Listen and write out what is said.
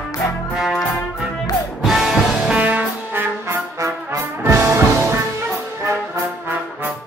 (no speech)